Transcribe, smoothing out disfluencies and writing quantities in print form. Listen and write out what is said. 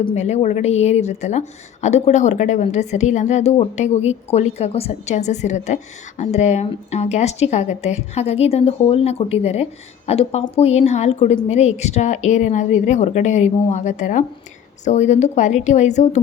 ಮೇಲೆ ಒಳಗಡೆ ಏರ್ ಇರುತ್ತಲ್ಲ, ಅದು ಕೂಡ ಹೊರಗಡೆ ಬಂದರೆ ಸರಿ, ಇಲ್ಲಾಂದರೆ ಅದು ಹೊಟ್ಟೆಗೆ ಹೋಗಿ ಕೋಲಿಕ್ ಆಗೋ ಚಾನ್ಸಸ್ ಇರುತ್ತೆ, ಅಂದರೆ ಗ್ಯಾಸ್ಟ್ರಿಕ್ ಆಗುತ್ತೆ. ಹಾಗಾಗಿ ಇದೊಂದು ಹೋಲ್ನ ಕೊಟ್ಟಿದ್ದಾರೆ. ಅದು ಪಾಪು ಏನು ಹಾಲು ಕುಡಿದ ಮೇಲೆ ಎಕ್ಸ್ಟ್ರಾ ಏರ್ ಏನಾದರೂ ಇದ್ದರೆ ಹೊರಗಡೆ ರಿಮೂವ್ ಆಗೋ ಥರ. ಸೊ ಇದೊಂದು ಕ್ವಾಲಿಟಿ ವೈಸು.